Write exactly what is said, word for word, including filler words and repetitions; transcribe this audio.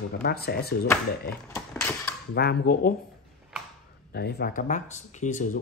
Của các bác sẽ sử dụng để vam gỗ. Đấy, và các bác khi sử dụng.